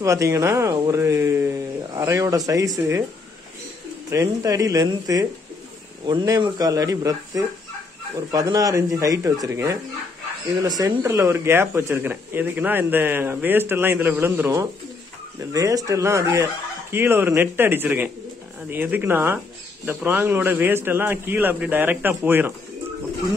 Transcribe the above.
பார்த்தீங்கன்னா ஒரு அறையோட சைஸு 2 அடி லென்த்து, 1.75 அடி பிரெத்து, ஒரு 16 இன்ச்சு ஹைட் வச்சுருக்கேன். இதில் சென்டரில் ஒரு கேப் வச்சுருக்கிறேன். எதுக்குன்னா இந்த வேஸ்டெல்லாம் இதில் விழுந்துரும். இந்த வேஸ்டெல்லாம் அது கீழே ஒரு நெட் அடிச்சிருக்கேன். அது எதுக்குன்னா இந்த ப்ராங்களோட வேஸ்டெல்லாம் கீழே அப்படி டைரெக்டாக போயிடும்.